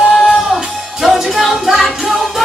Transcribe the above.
Don't you come back no more.